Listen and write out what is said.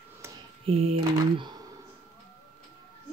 E.